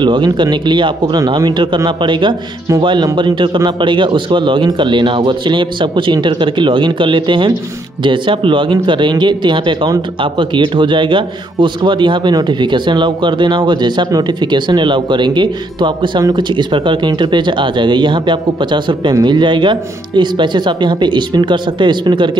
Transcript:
Login करने के लिए आपको अपना नाम इंटर करना पड़ेगा, mobile number inter करना पड़ेगा, उसके बाद लॉगिन कर लेना होगा। तो चलिए यहाँ पे सब कुछ इंटर करके लॉगिन कर लेते हैं। जैसे आप लॉगिन करेंगे तो यहाँ पे अकाउंट आपका क्रिएट हो जाएगा। उसके बाद यहाँ पे नोटिफिकेशन अलाउ कर देना होगा। जैसे आप नोटिफिकेशन अलाउ करेंगे तो आपके सामने कुछ इस प्रकार का इंटरपेज आ जाएगा। यहाँ पे आपको 50 रुपये मिल जाएगा। इस पैसे से आप यहाँ पे स्पिन कर सकते हैं। स्पिन करके।